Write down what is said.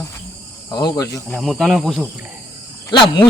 હવે શું કરશું? એટલે હું તને પૂછું. એટલે હું.